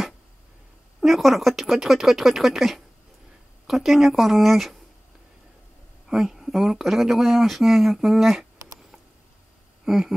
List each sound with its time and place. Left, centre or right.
1.0 s speech: centre
6.0 s speech: centre
9.8 s a sound: centre